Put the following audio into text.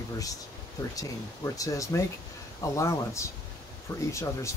verse 13, where it says, "Make allowance for each other's